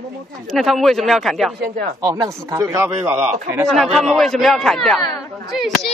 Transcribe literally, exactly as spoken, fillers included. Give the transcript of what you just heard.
那他们为什么要砍掉？哦，那个是咖啡。咖啡吧，那他们为什么要砍掉？